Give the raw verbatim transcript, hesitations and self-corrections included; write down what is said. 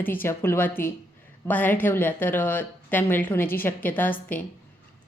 तिच्या फुलवाती बाहेर ठेवल्या तर त्या मेल्ट होण्याची शक्यता असते.